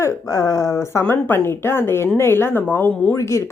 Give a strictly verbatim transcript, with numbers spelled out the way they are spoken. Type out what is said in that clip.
சமன் பண்ணிவிட்டு அந்த எண்ணெயில் அந்த மாவு மூழ்கி இருக்க.